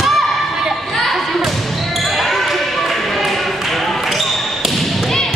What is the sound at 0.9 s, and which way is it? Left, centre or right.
Basketball bounce, centre.